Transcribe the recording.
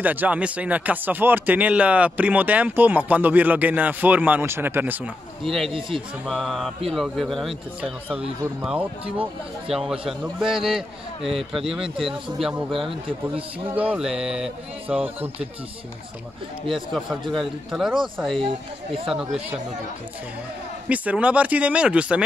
Già messa in cassaforte nel primo tempo, ma quando Pirlo è in forma non ce n'è per nessuna. Direi di sì, insomma, Pirlo che veramente sta in uno stato di forma ottimo, stiamo facendo bene, praticamente subiamo veramente pochissimi gol e sono contentissimo, insomma, riesco a far giocare tutta la rosa e stanno crescendo tutti, insomma. Mister, una partita in meno, giustamente.